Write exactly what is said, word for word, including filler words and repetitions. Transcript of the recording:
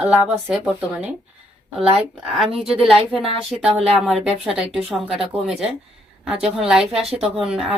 লাভ আছে বর্তমানে। লাইভ আমি যদি লাইভে না আসি তাহলে আমার ব্যবসাটা একটু সংখ্যাটা কমে যায়, আর যখন লাইভে আসি তখন।